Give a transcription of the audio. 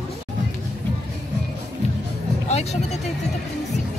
А якщо будете йти, то принесіть.